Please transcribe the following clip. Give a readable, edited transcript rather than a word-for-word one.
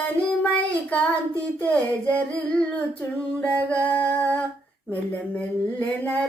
My Kanthi తేజరిల్లుచుండగా మెల్లమెల్లెన.